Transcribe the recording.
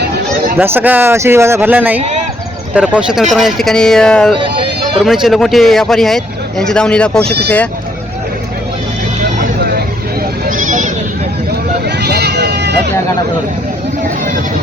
जास्त का शेळी बाजार भरला नाही. तर पाहू शकता मित्रांनो, या ठिकाणी परभणीचे लंगोटे व्यापारी आहेत, यांच्या दावणीला पाहू शकता शेळ्या.